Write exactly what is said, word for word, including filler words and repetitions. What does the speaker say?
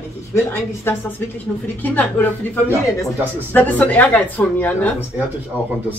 Ich will eigentlich, dass das wirklich nur für die Kinder oder für die Familien ist. Ja, Und das ist, Das ist so ein Ehrgeiz von mir, ne? Ja, das ehrt dich auch und das